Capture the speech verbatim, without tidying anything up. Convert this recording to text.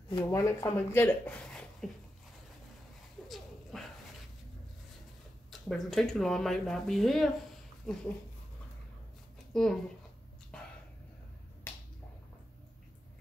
You want to come and get it. But if you take too long, it might not be here. Mm.